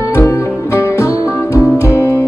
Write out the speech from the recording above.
(no speech)